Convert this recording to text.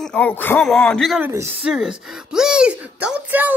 Oh, come on. You gotta be serious. Please, don't tell.